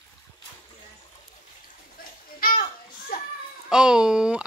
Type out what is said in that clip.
Ouch! Oh.